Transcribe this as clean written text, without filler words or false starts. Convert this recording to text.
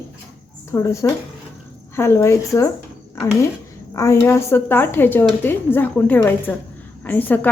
थोडंसं हलवायचं आणि आहे असं ताट ह्याच्यावरती झाकून ठेवायचं आणि सकाळी.